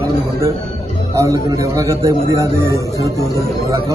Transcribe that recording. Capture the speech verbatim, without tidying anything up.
கலந்து கொண்டு அவர்களுக்கு என்னுடைய வணக்கத்தை, மரியாதையை செலுத்துவது வழக்கம்.